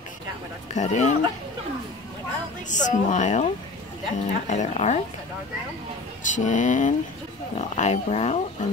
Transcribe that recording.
Cut in, smile, and other arc, chin, little eyebrow, and